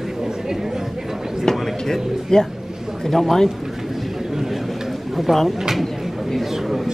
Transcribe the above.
You want a kit? Yeah, if you don't mind. No problem.